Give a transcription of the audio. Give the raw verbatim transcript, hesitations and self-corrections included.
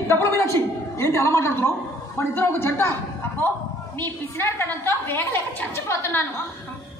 డబ్బులు మీనాక్షి, ఏంటి అలా మాట్లాడుతున్నావు? మన ఇద్దరం ఒక జంట. అబ్బో, మీ పిసినారితనంతో వేగలేక చచ్చిపోతున్నాను.